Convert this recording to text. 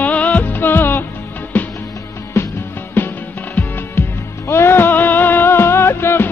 (no speech)